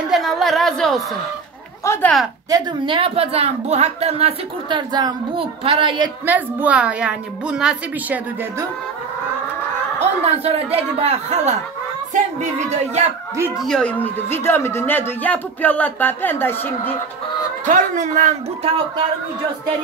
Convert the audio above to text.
Benden Allah razı olsun. O da dedim ne yapacağım, bu haktan nasıl kurtaracağım, bu para yetmez bu yani bu nasıl bir şeydi dedim. Ondan sonra dedi bana hala sen bir video yap, video muydu nedir yapıp yollat bana. Ben de şimdi torunumla bu tavuklarımı göstereyim.